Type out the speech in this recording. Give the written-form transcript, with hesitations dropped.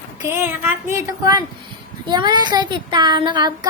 โอเคนะครับ นี่ทุกคน ยังไม่ได้เคยติดตามนะครับ